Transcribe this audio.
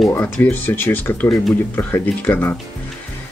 Отверстия, через которые будет проходить канат.